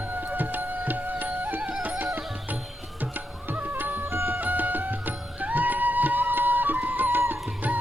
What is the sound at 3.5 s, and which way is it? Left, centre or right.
Music, right.